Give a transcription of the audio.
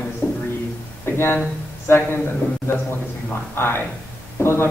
is 3, again, seconds, and then the decimal gets me my I. Close my